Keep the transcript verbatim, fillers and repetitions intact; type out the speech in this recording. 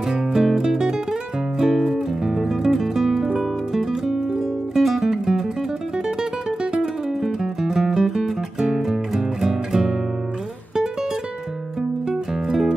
(no speech)